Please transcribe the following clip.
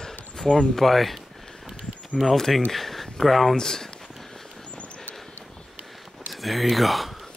Formed by melting grounds. So there you go.